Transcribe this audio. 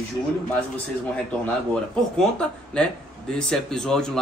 Julho, mas vocês vão retornar agora por conta, né, desse episódio lá.